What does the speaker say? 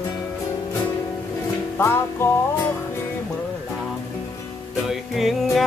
Ta có khi mơ làm đời hiên ngang.